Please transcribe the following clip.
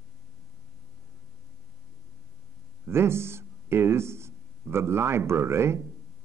This is the library.